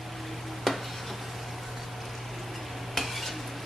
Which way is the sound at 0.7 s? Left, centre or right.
Centre.